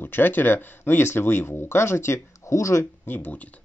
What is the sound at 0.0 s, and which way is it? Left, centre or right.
Speech, left.